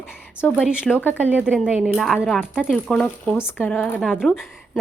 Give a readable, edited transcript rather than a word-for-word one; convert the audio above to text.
So ಬರೀ ಶ್ಲೋಕ ಕಲಿಯೋದ್ರಿಂದ ಏನಿಲ್ಲ, ಅದರ ಅರ್ಥ ತಿಳ್ಕೊಳೋಕ್ಕೋಸ್ಕರನಾದರೂ.